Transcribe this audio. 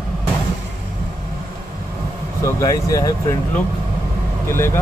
So guys, ये है front look किले का।